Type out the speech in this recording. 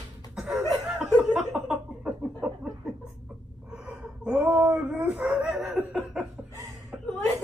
Oh, this. What?